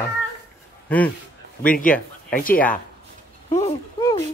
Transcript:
Ừ, bên kia đánh chị à?